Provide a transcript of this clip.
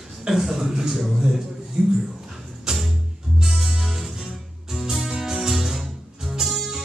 En dan gaat het liedje heet You Girl.